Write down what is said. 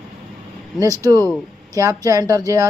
Next captcha enter చేయాలి.